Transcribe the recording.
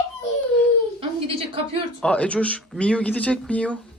Gidecek, kapıyı ört. Aa Ecoş, Miyu gidecek Miyu.